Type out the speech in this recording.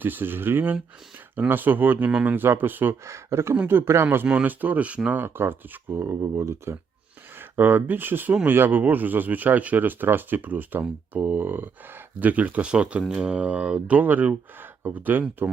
Тисяч гривень на сьогодні, момент запису. Рекомендую прямо з Money Storage на карточку виводити. Більші суми я вивожу зазвичай через Trustee Plus, там по декілька сотень доларів в день. Тому.